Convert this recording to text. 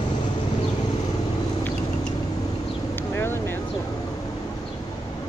Marilyn Manson.